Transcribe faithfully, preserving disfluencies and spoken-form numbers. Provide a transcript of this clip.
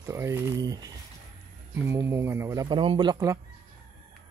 Ito ay mamumunga na. Wala pa naman bulaklak.